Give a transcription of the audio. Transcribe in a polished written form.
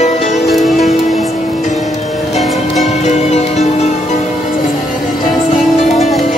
多謝晒你哋掌聲。